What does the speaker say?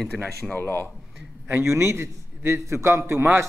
International law. And you needed to come to Maastricht.